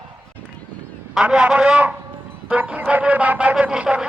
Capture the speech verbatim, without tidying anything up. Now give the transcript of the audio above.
আমি আবারও দক্ষিণ সাইডের বাপ ভাইদের দৃষ্টি।